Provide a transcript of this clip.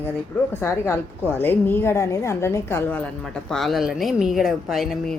కదా, ఇప్పుడు ఒకసారి కలుపుకోవాలి. మీగడ అనేది అందులోనే కలవాలన్నమాట. పాలలోనే మీగడ పైన.